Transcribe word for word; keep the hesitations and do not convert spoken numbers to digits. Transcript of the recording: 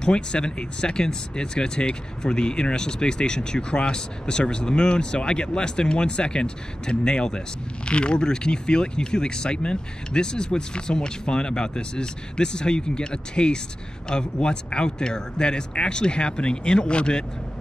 point seven eight seconds it's gonna take for the International Space Station to cross the surface of the moon. So I get less than one second to nail this. The orbiters, can you feel it? Can you feel the excitement? This is what's so much fun about this, is this is how you can get a taste of what's out there that is actually happening in orbit.